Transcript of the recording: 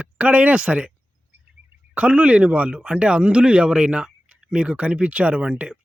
ఎక్కడైనా సరే కళ్ళు లేని వాళ్ళు అంటే అంధులు ఎవరైనా మీకు కనిపించారు అంటే.